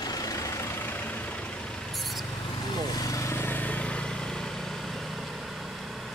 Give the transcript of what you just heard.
No.